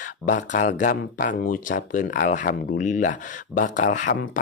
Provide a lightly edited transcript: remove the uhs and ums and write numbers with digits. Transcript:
Bakal gampang ngucapkeun alhamdulillah, bakal.